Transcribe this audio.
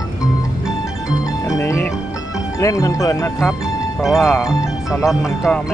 อันนี้ เล่นเพลินๆนะครับ เพราะว่าสล็อตมันก็ไม่